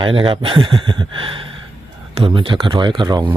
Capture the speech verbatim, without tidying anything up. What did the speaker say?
นะครับ ต้นมันจะกระร้อยกระรอง